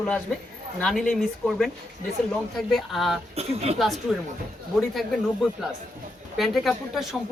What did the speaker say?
আসবে, না নিলেই মিস করবেন। ড্রেসের লং থাকবে 50+2 এর মধ্যে, বডি থাকবে 90+। প্যান্টের কাপড়টা সম্পূর্ণ।